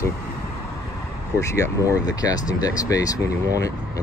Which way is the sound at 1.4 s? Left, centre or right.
Centre.